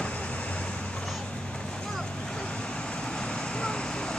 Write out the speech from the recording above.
No.